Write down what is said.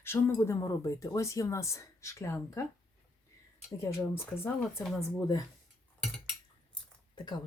Що ми будемо робити? Ось є в нас шклянка. Як я вже вам сказала, це в нас буде така.